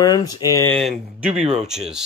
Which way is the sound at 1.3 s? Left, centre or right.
Right.